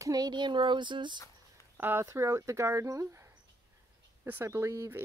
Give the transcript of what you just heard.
Canadian roses throughout the garden. This, I believe,